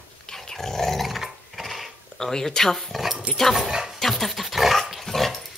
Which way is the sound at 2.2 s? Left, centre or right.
Centre.